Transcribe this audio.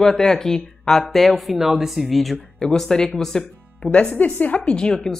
Até aqui, até o final desse vídeo, eu gostaria que você pudesse descer rapidinho aqui nos